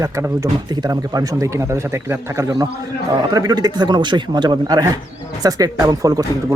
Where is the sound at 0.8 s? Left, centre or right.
Right.